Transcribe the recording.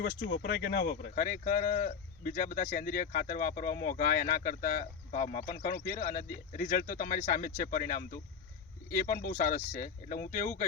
વસ્તુ વપરાય કે ના વપરાય? ખરેખર બીજા બધા સેન્દ્રિય ખાતર વાપરવા મોંઘા, એના કરતાં ભાવમાં પણ ઘણું ફેર અને રિઝલ્ટ તો તમારી સામે જ છે, પરિણામ તો એ પણ બહુ સરસ છે. એટલે હું તો એવું.